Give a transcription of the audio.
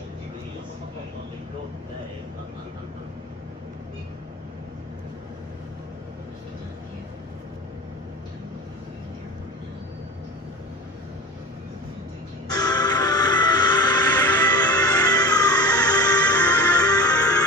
I love you. I'm going to the airport now.